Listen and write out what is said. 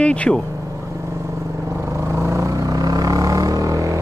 Hein, tio?